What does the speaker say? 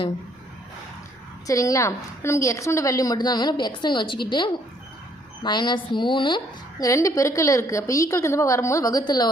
சரிங்களா? இப்போ நமக்கு எக்ஸோட வேல்யூ மட்டும்தான் வேணும். இப்போ எக்ஸ் இங்கே வச்சுக்கிட்டு மைனஸ் 3, இங்கே ரெண்டு பெருக்கல் இருக்குது. அப்போ ஈக்குவலுக்கு இந்த பக்கம் வரும்போது வகுத்தில்.